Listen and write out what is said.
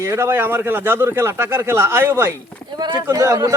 এটা ভাই আমার খেলা, জাদুর খেলা, টাকার খেলা। আয়ো ভাই।